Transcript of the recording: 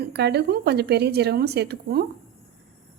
கடுகும் கொஞ்சம் பெரிய ஜீரகமும் சேர்த்துக்குவோம்.